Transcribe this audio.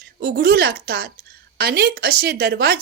उघडू लागतात. अनेक असे दरवाजे.